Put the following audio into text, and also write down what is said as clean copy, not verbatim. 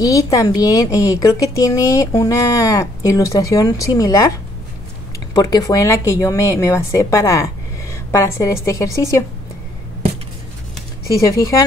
Y también creo que tiene una ilustración similar, porque fue en la que yo me basé para hacer este ejercicio. Si se fijan,